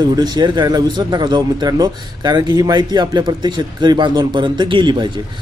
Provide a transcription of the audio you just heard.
Video share करायला विसरत नका जाऊ मित्रांनो, कारण की ही माहिती आपल्या प्रत्येक शेतकरी बांधवांपर्यंत गेली पाहिजे.